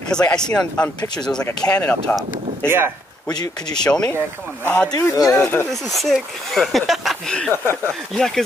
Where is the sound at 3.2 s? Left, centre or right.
Left.